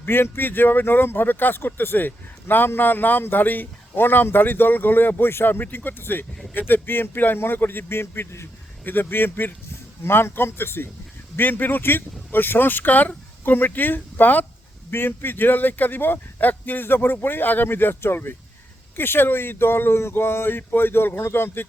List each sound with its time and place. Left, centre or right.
0.0 s speech: left
11.3 s speech: left